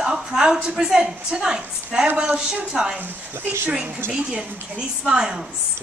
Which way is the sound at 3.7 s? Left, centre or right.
Right.